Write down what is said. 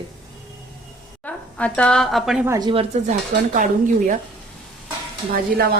आता आपण हे भाजीवरचं झाकण काढून घेऊया. भाजीला.